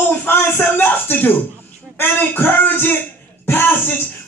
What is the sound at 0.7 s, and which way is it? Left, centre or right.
Music, left.